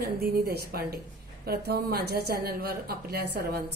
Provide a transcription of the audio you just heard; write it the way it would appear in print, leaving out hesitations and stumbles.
नंदिनी देशपांडे. प्रथम माझ्या चॅनलवर आपल्या सर्वांचं.